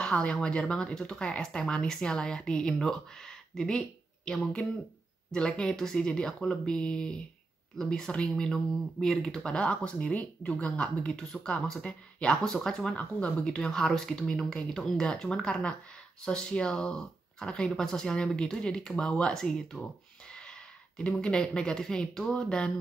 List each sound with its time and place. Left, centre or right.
0.0 s speech: centre
12.9 s speech: centre
21.0 s speech: centre